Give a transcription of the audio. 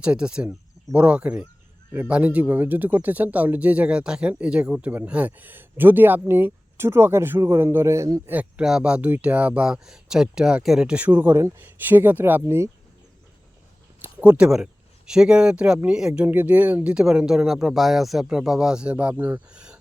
চাইতেছেন বড় আকারে বাণিজ্যিকভাবে যদি করতে চান, তাহলে যে জায়গায় থাকেন এই জায়গায় করতে পারেন। হ্যাঁ, যদি আপনি ছোটো আকারে শুরু করেন, ধরেন একটা বা দুইটা বা চারটা ক্যারেটে শুরু করেন, সেক্ষেত্রে আপনি করতে পারেন। সেক্ষেত্রে আপনি একজনকে দিয়ে দিতে পারেন। ধরেন আপনার ভাই আছে, আপনার বাবা আছে বা আপনার